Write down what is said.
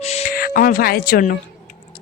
আমার ভাইয়ের জন্য।